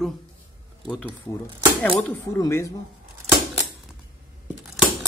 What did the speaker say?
Outro furo. É outro furo mesmo.